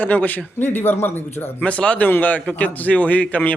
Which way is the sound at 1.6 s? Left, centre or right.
Centre.